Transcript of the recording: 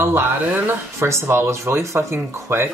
Aladdin, first of all, was really fucking quick.